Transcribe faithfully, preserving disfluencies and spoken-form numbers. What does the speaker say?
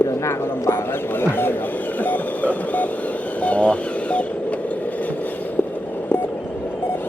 เดินหน้าก็ลำบากแล้วถอยหลังเลยครับ อ๋อ